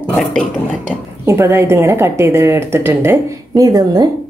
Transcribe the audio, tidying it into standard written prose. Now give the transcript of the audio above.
Cut ചെയ്ത് മാറ്റാം. ഇപ്പോൾ അതാ ഇതിങ്ങനെ കട്ട് ചെയ്ത് എടുത്തിട്ടുണ്ട്. ഇനി ഇതൊന്ന്